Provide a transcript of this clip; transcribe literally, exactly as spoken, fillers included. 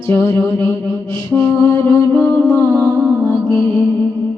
চরণে শরণ মাগে।